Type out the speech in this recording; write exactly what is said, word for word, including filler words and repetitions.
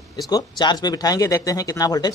इसको चार्ज पे बिठाएंगे, देखते हैं कितना वोल्टेज।